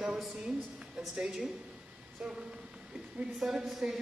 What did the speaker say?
Our scenes and staging. So we decided to stage.